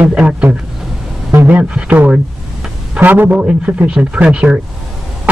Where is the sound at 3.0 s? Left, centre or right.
Right.